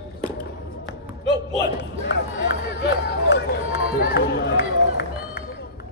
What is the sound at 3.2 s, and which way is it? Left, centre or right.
Run, left.